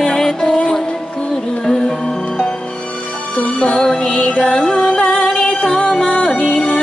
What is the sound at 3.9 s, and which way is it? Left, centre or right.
Music, left.